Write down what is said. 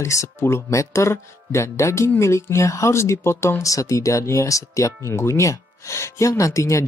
X 10 meter dan daging miliknya harus dipotong setidaknya setiap minggunya, yang nantinya.